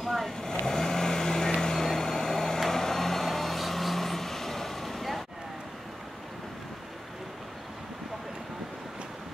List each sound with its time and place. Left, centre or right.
0.0 s vehicle: centre
0.4 s vehicle: centre